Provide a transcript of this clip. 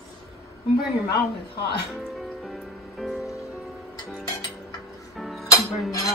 Don't burn your mouth, it's hot. Don't burn your mouth.